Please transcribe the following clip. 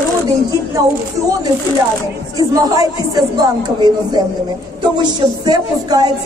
Народи, йдіть на аукціони, селяни, і змагайтеся з банками іноземними, тому що все пускається.